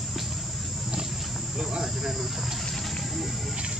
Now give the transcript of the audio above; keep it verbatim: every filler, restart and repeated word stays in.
លោកអើចំណែកមក។